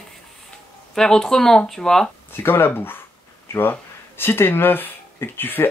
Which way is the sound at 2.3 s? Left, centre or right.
Left.